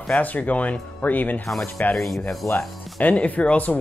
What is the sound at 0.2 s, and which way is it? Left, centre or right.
Speech, left.